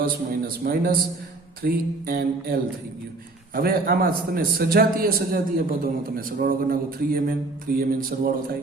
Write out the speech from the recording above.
Plus minus minus 3nl થઈ ગયું. હવે આમાં તમે સજાતીય સજાતીય પદોનો તમે સરવાળો કરી નાખો. 3 mn 3 mn સરવાળો થાય.